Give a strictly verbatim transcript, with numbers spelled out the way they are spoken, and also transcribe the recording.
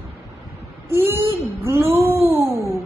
Iglu.